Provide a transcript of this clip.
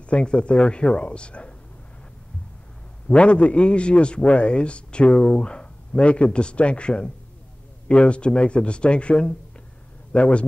Think that they're heroes. One of the easiest ways to make a distinction is to make the distinction that was